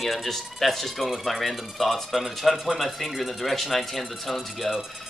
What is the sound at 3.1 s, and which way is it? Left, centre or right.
Speech, centre.